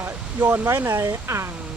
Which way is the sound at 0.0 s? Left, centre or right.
Right.